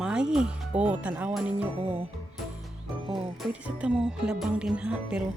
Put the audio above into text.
Oh, tan-awan ninyo oh. Oh, pwede sa ta mo labang din ha, pero.